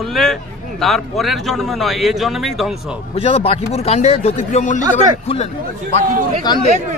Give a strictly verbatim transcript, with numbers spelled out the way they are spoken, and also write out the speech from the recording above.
করলে তার পরের জন্মে নয়, এ জন্মেই ধ্বংস হবে। বলছি দাদা, বাকিপুর কাণ্ডে জ্যোতিপ্রিয় মল্লিক এবার মুখ খুললেন, বাকিপুর কাণ্ডে।